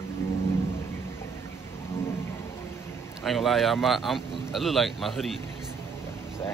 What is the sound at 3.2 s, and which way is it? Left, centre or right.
Speech, centre.